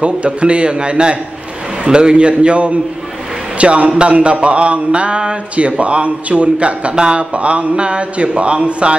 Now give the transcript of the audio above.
គ្រប់តែគ្នាថ្ងៃនេះ លើញាតិញោមចង់ដឹងថាព្រះអង្គណាជាព្រះអង្គជួនកក្កដា ព្រះអង្គណាជាព្រះអង្គសាយ។